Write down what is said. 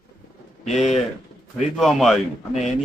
જે ખરીદવામાં આવ્યું અને એની.